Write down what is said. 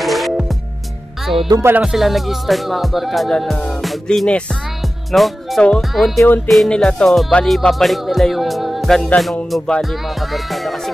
So doon pa lang sila nag-start mga kabarkada na maglinis, no? So unti-unti nila to, bali babalik nila yung ganda ng Nuvali mga kabarkada kasi.